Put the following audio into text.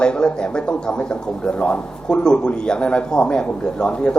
ก็แล้วแต่ไม่ต้องทำให้สังคมเดือดร้อน คุณดูดบุหรี่อย่างน้อยๆพ่อแม่คุณเดือดร้อนที่จะ